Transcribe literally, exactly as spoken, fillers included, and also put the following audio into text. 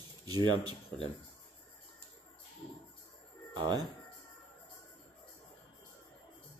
J'ai eu un petit problème. Ah ouais?